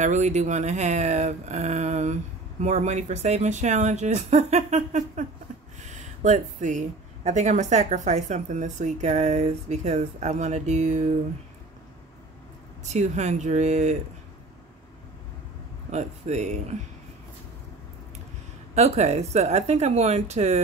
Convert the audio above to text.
I really do want to have more money for savings challenges. Let's see. I think I'm gonna sacrifice something this week, guys, because I want to do 200. Let's see. Okay, so I think I'm going to